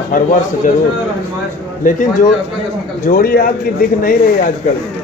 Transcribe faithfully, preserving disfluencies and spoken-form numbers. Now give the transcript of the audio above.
हर वर्ष जरूर। लेकिन जो जोड़ी आपकी दिख नहीं रही आजकल।